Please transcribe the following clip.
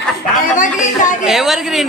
Evergreen. Evergreen.